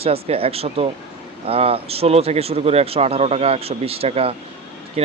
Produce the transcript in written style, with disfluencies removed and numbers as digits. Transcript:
আজকে 116 থেকে শুরু করে 118 টাকা, 120 টাকা। কিনা।